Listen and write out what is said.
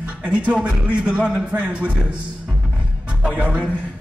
And he told me to leave the London fans with this. Are y'all ready?